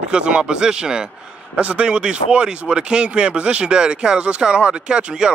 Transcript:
Because of my positioning. That's the thing with these 40s, where the kingpin positioned at, it's kind of hard to catch them. You got to